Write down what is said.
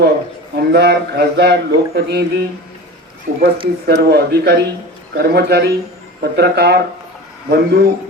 आमदार, खासदार, लोकप्रतिनिधी, उपस्थित सर्व अधिकारी, कर्मचारी, पत्रकार बंधू.